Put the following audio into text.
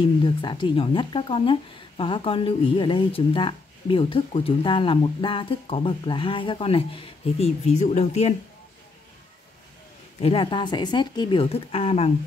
Tìm được giá trị nhỏ nhất các con nhé. Và các con lưu ý ở đây chúng ta biểu thức của chúng ta là một đa thức có bậc là 2 các con này. Thế thì ví dụ đầu tiên đấy là ta sẽ xét cái biểu thức A bằng.